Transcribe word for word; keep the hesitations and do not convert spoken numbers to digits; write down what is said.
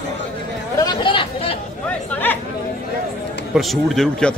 पर शूट जरूर किया था।